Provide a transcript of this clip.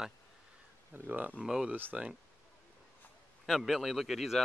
I gotta go out and mow this thing. And Bentley, look at, he's out.